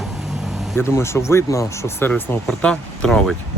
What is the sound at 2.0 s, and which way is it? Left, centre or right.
Speech, left.